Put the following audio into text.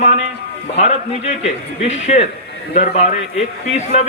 মানে ভারত নিজেকে বিশ্বের দরবারে এক পিস।